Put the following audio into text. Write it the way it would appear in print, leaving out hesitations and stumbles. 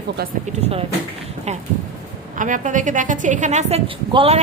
Focus থাকে, একটু সরাই। হ্যাঁ, আমি আপনাদেরকে দেখাচ্ছি। এখানে আছে গলার।